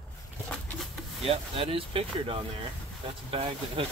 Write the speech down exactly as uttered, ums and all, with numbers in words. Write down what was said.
Yep, that is pictured on there. That's a bag that hooks.